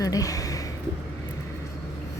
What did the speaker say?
ನೋಡಿ.